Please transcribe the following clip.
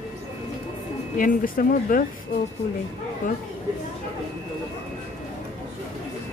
Yan gusto mo, beef o poulet? Beef?